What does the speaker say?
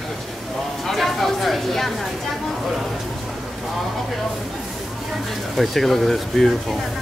Wait, take a look at this. Beautiful.